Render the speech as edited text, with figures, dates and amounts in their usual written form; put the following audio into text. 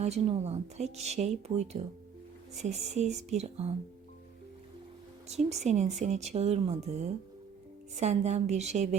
İhtiyacın olan tek şey buydu. Sessiz bir an. Kimsenin seni çağırmadığı, senden bir şey.